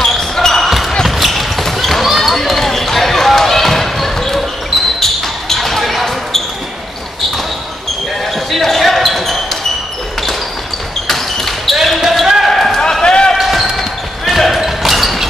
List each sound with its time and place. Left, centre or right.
0.2 s basketball bounce: centre
0.7 s basketball bounce: centre
8.5 s basketball bounce: centre
11.1 s basketball bounce: centre
13.0 s basketball bounce: centre
13.3 s basketball bounce: centre